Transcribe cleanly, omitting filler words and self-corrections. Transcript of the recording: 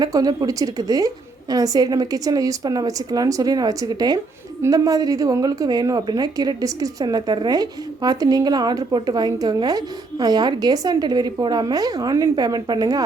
எனக்கு கொஞ்சம் பிடிச்சிருக்குது. சரி, நம்ம கிச்சனில் யூஸ் பண்ண வச்சுக்கலான்னு சொல்லி நான் வச்சுக்கிட்டேன். இந்த மாதிரி இது உங்களுக்கு வேணும் அப்படின்னா கீழே டிஸ்கிரிப்ஷனில் தர்றேன், பார்த்து நீங்களும் ஆர்டர் போட்டு வாங்கிக்கோங்க. யார் cash on delivery போடாமல் ஆன்லைன் பேமெண்ட் பண்ணுங்கள்.